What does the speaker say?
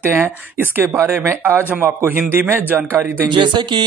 हैं, इसके बारे में आज हम आपको हिंदी में जानकारी देंगे। जैसे कि।